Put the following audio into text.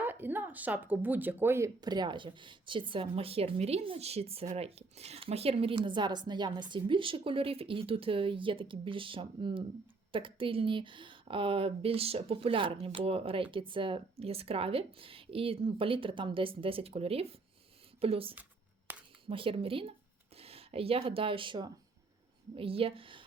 І на шапку будь-якої пряжі, чи це мохер Меріно, чи це рейки. Мохер Меріно зараз в наявності більше кольорів, і тут є такі більш тактильні, більш популярні, бо рейки це яскраві. І, ну, палітра там десь 10 кольорів, плюс мохер Меріно. Я гадаю, що є.